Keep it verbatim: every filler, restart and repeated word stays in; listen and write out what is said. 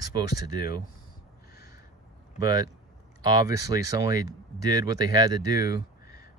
Supposed to do. But obviously somebody did what they had to do.